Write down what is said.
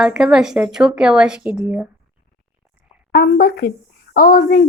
Arkadaşlar, çok yavaş gidiyor. Ama bakın, ağzın.